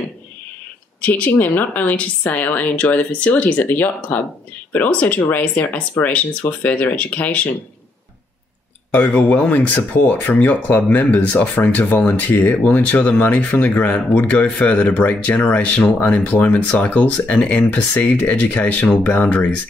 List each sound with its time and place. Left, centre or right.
1.0 s speech: left
8.9 s speech: left